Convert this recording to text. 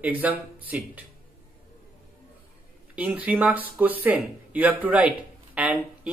Exam sheet. In 3 marks question you have to write an